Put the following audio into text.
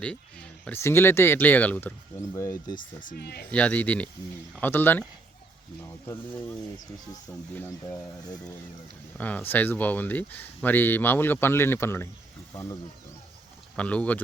మరి సింగిల్ అయితే ఎట్లా వేయగలుగుతారు? 80 అయితే ఇస్తా సింగిల్. అది దీన్ని అవతల దాన్ని? అవతలది చూసిస్తాం, దీని అంత రేటు పోదు కదా కొద్దిగా. సైజు బాగుంది. మరి మామూలుగా పనులు ఎన్ని పనులు ఉన్నాయి? పనులు చూస్తాం. పనులు.